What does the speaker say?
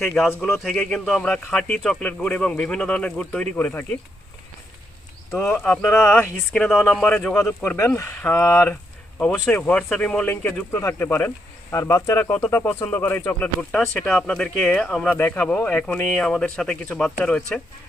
সেই গাছগুলো থেকে কিন্তু আমরা খাঁটি চকলেট গুড় এবং বিভিন্ন ধরনের গুড় তৈরি করে থাকি। তো আপনারা স্ক্রিনে দেওয়া নাম্বারে যোগাযোগ করবেন, আর অবশ্যই হোয়াটসঅ্যাপ ইমো লিঙ্কে যুক্ত থাকতে পারেন। আর বাচ্চারা কতটা পছন্দ করে এই চকলেট গুড়টা সেটা আপনাদেরকে আমরা দেখাবো। এখনই আমাদের সাথে কিছু বাচ্চা রয়েছে।